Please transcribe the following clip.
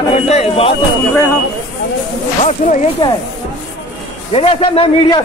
बात सुन रहे हैं हम। हाँ सुनो, ये क्या है? ये जैसे मैं मीडिया।